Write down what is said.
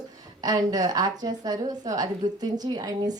And act చేస్తారు. So అది గుర్తించి ఆయన్ని.